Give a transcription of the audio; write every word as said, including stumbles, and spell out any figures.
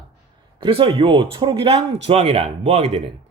그래서 요 초록이랑 주황이랑 뭐 하게 되는?